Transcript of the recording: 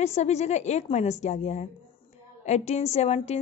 सभी जगह एक माइनस किया गया है। 18, 17,